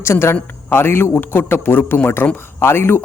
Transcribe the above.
சந்திரன் அரியலூர் உட்கோட்ட பொறுப்பு மற்றும் அரியலூர்.